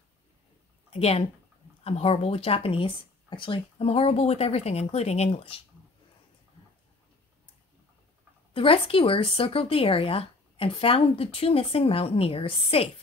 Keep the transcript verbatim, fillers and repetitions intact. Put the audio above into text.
Again, I'm horrible with Japanese. Actually, I'm horrible with everything, including English. The rescuers circled the area and found the two missing mountaineers safe.